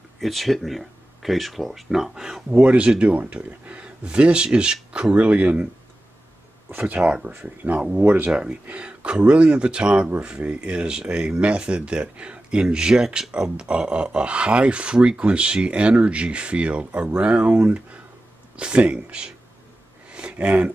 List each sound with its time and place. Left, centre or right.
0.2 s speech: centre
2.5 s speech: right
6.8 s speech: right
8.0 s speech: right
8.4 s speech: right
20.1 s a sound: right